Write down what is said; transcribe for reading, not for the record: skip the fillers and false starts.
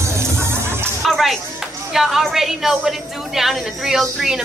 All right, y'all already know what it do down in the 303 in the